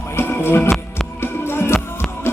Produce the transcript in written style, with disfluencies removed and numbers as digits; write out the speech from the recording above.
ไปภูเก็ต